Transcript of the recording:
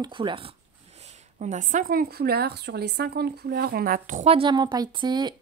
Couleurs. On a 50 couleurs. Sur les 50 couleurs, on a 3 diamants pailletés.